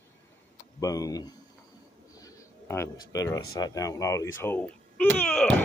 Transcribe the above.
Boom. That looks better upside down with all these holes. Ugh.